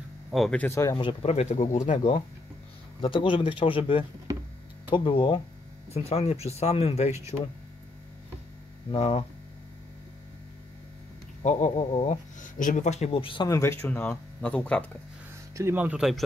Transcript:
O, wiecie co, ja może poprawię tego górnego, dlatego, że będę chciał, żeby to było centralnie przy samym wejściu na... O, żeby właśnie było przy samym wejściu na tą kratkę. Czyli mam tutaj